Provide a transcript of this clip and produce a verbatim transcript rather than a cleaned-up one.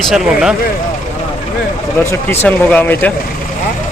কিষান ভোগ না? তো দর্শক, কিষান ভোগ আম এটা।